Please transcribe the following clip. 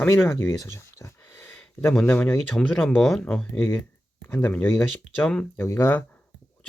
3위를 하기 위해서죠. 자, 일단 본다면요. 이 점수를 한번 이게 한다면 여기가 10점, 여기가